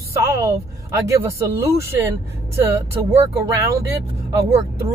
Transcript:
Solve or give a solution to work around it or work through.